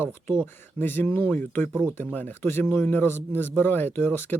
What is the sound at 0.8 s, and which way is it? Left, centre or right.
Speech, left.